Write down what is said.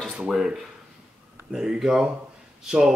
Just the word. There you go. So.